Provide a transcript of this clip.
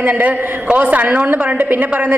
പറയുന്നുണ്ട് cos unknown എന്ന് പറഞ്ഞിട്ട് പിന്നെ പറയുന്ന.